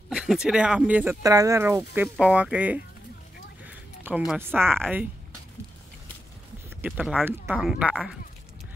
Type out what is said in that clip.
ជ្រះអស់មានសត្រូវរោបគេពណ៌គេកុំមកសាកអីគេតឡើងតង់ដាក់។